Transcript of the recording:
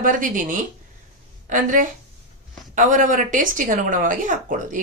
ಬರೆದಿದ್ದೀನಿ, ಅಂದರೆ ಅವರವರ ಟೇಸ್ಟಿಗೆ ಅನುಗುಣವಾಗಿ ಹಾಕ್ಕೊಳ್ಳೋದು.